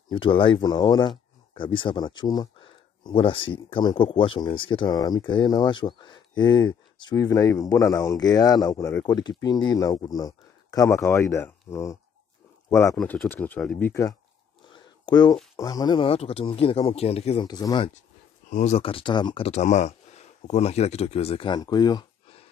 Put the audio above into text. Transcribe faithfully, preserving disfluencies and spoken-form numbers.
Ni vitu live unaona kabisa hapa na chuma. Mbona si kama ilikuwa kuwashwa ungenisikia tena nalalamika, eh, nawashwa. Eh, sio hivi na hivi. Mbona naongea na huku na rekodi kipindi na huku tuna kama kawaida, you know? Wala hakuna chochote kinachoharibika. Kwa hiyo maneno ya watu wakati mwingine kama ukiendekeza mtazamaji, unaweza kukata kata tamaa ukaona kila kitu hakiwezekani. Kwa hiyo.